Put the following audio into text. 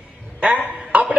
ඈ අපිට.